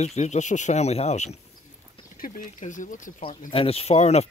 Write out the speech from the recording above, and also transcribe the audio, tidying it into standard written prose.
This was family housing. It could be, because it looks apartment. And it's far enough.